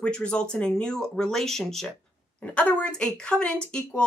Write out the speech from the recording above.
which results in a new relationship. In other words, a covenant equals